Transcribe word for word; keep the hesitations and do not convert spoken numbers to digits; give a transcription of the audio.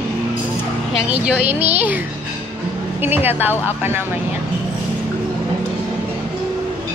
Yang hijau ini, ini nggak tahu apa namanya.